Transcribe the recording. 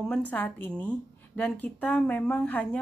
Momen saat ini, dan kita memang hanya